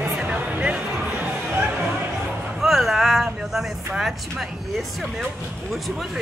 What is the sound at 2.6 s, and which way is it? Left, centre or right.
Speech, centre.